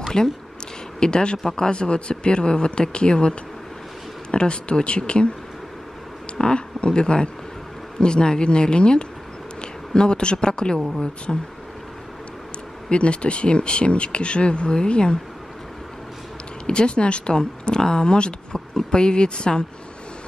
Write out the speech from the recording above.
И даже показываются первые вот такие вот росточки. А, убегают. Не знаю, видно или нет, но вот уже проклевываются. Видно, что семечки живые. Единственное, что может появиться.